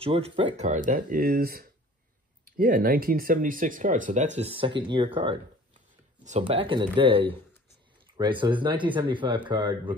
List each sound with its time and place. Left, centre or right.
0.0 s speech: right